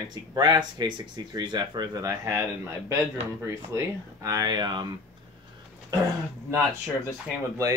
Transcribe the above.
Antique brass K63 Zephyr that I had in my bedroom briefly. I not sure if this came with